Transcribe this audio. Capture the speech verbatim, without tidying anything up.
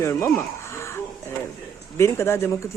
Ama e, benim kadar demokratik.